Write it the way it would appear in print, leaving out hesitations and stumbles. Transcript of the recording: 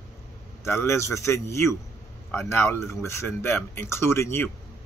that lives within you are now living within them, including you.